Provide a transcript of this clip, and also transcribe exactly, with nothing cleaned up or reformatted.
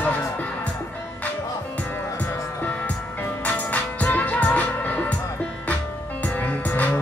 Make